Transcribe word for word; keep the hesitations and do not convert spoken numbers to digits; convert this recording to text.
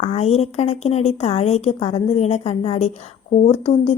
ആയിരക്കണക്കിനടി താഴേക്ക് പറന്നുവീണ കണ്ണാടി കൂർത്തുന്തി.